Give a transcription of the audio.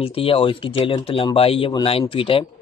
मिलती है और इसकी जो लेंथ लंबाई है वो 9 फीट है।